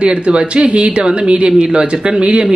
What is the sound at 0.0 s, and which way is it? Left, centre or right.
A woman's voice, right.